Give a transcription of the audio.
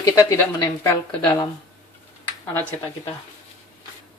Kita tidak menempel ke dalam alat cetak kita.